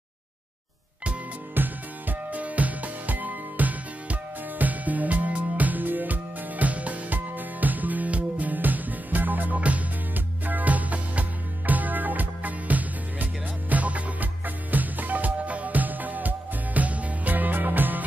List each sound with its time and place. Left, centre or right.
1.5 s music: right